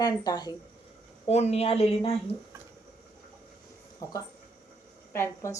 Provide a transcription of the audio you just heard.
Pant आहे, ओढणी आलेली नाही. हो का? पॅन्ट पण.